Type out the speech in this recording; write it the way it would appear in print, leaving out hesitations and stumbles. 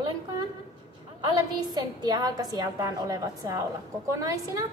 Ollenkaan. Alle 5 senttiä halkasijaltaan olevat saa olla kokonaisina.